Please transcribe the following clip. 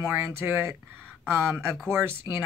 More into it. Of course, you